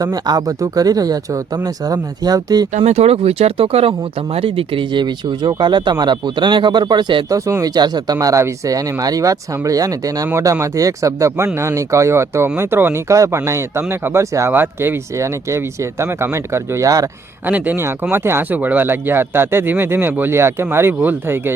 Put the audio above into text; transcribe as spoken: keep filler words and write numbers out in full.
તમે આ બધું કરી રહ્યા છો, તમને શરમ નથી આવતી? તમે થોડોક વિચાર તો કરો, હું તમારી દીકરી જેવી છું. જો કાલે તમારા પુત્રને ખબર પડશે તો શું વિચારશે તમારા વિશે? અને મારી વાત સાંભળી અને તેના મોઢામાંથી એક શબ્દ પણ ન નીકળ્યો હતો મિત્રો, નીકળે પણ નહીં. તમને ખબર છે આ વાત કેવી છે અને કેવી છે? તમે કમેન્ટ કરજો યાર. અને તેની આંખોમાંથી આંસુ પડવા લાગ્યા હતા. તે ધીમે ધીમે બોલ્યા કે મારી ભૂલ થઈ ગઈ.